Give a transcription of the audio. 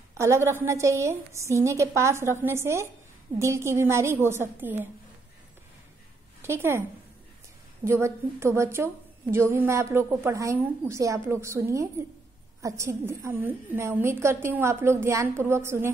अलग रखना चाहिए। सीने के पास रखने से दिल की बीमारी हो सकती है। ठीक है, तो बच्चों, जो भी मैं आप लोग को पढ़ाई हूँ उसे आप लोग सुनिए। अच्छी, मैं उम्मीद करती हूँ आप लोग ध्यानपूर्वक सुने।